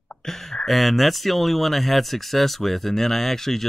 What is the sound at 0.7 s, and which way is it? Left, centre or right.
Speech, centre.